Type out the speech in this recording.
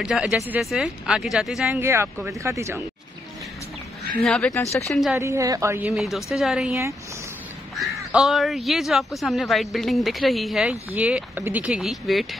जैसे जैसे आगे जाते जाएंगे आपको मैं दिखाती जाऊंगी। यहाँ पे कंस्ट्रक्शन जारी है और ये मेरी दोस्तें जा रही हैं। और ये जो आपको सामने वाइट बिल्डिंग दिख रही है ये अभी दिखेगी, वेट।